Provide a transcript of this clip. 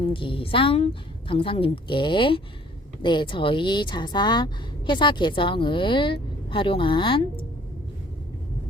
김기상 강사님께 네, 저희 자사 회사 계정을 활용한.